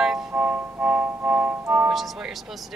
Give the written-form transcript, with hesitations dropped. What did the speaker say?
Which is what you're supposed to do.